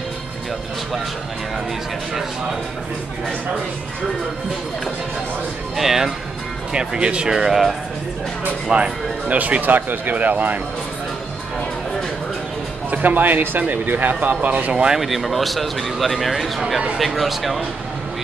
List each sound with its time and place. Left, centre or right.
5.8 s speech: centre
6.7 s speech: right
7.3 s speech: centre
8.7 s speech: right
9.4 s speech: right
12.9 s speech: right
14.7 s speech: right
15.0 s speech: centre